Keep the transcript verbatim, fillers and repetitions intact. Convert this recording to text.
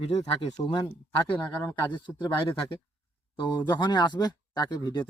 Video থাকে, সৌমেন থাকে না, কারণ কাজের সূত্রে বাইরে থাকে। তো যখনই আসবে তাকে ভিডিওতে।